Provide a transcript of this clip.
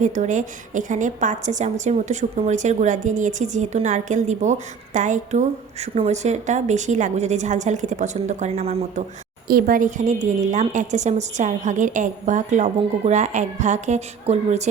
ভেতরে এখানে 5 চা চামচের মতো শুকনো মরিচের গুঁড়া দিয়ে নিয়েছি, যেহেতু নারকেল দিব তাই একটু শুকনো মরিচেরটা বেশি লাগবে যদি ঝাল ঝাল খেতে পছন্দ করেন আমার মতো। এবার এখানে দিয়ে নিলাম 1 চা চামচ 4 ভাগের 1 ভাগ লবঙ্গ গুঁড়া, 1 ভাগ গোলমরিচের।